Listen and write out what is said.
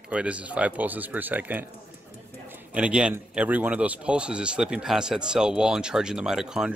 Oh, wait, this is 5 pulses per second. And again, every one of those pulses is slipping past that cell wall and charging the mitochondria.